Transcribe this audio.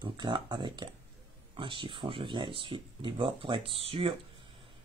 Donc là, avec un chiffon, je viens essuyer les bords pour être sûr.